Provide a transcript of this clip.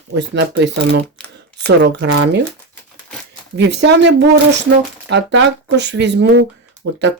Ось написано 40 грамів. Вівсяне борошно, а також візьму отаку.